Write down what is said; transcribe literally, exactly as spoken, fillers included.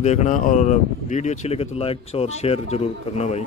देखना और वीडियो अच्छी लगे तो लाइक और शेयर जरूर करना भाई।